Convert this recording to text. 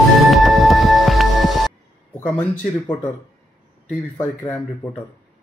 ఒక మంచి reporter, TV5 crime reporter.